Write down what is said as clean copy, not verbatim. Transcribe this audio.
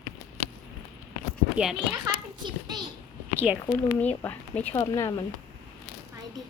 เกลียดว่ะ นี่นะคะเป็นคิตตี้ เกลียดคุรุมิว่ะ ไม่ชอบหน้ามัน ไปดิ